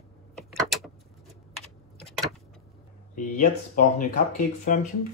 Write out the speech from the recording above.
Jetzt brauchen wir Cupcake-Förmchen.